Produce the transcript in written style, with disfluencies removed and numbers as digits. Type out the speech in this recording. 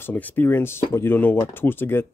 Some experience, but you don't know what tools to get.